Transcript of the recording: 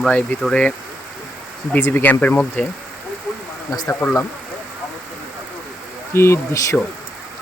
আমরা এই ভিতরে বিজিবি ক্যাম্পের মধ্যে নাস্তা করলাম। কি দৃশ্য!